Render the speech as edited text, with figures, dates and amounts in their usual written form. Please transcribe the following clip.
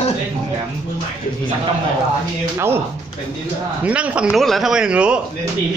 เอ้า นั่งฝั่งนู้นเหรอทำไมถึงรู้ ตี